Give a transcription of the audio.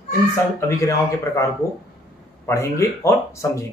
इन सब अभिक्रियाओं के प्रकार को पढ़ेंगे और समझेंगे।